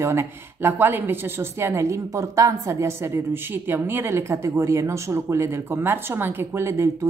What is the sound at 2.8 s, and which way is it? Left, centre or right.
Speech, right.